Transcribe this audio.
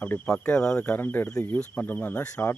அப்படி பக்கம் ஏதாவது கரண்ட் எடுத்து யூஸ் பண்ணுற மாதிரி இருந்தால் ஷார்ட்.